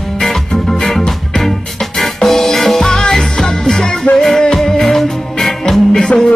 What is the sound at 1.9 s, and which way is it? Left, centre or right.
Music, centre.